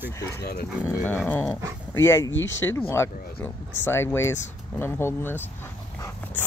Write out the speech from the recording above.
Think there's not a new way to No. Yeah, you should walk sideways when I'm holding this.